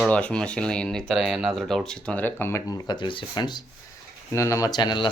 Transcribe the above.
Washing machine ಇನ್ನಿತರ ಏನಾದರೂ doubts ಇತ್ತು ಅಂದರೆ ಕಮೆಂಟ್ ಮೂಲಕ ತಿಳಿಸಿ ಫ್ರೆಂಡ್ಸ್. ಇನ್ನು ನಮ್ಮ ಚಾನೆಲ್ನ.